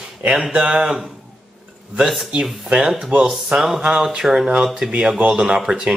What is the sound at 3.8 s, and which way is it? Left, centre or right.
Speech, centre.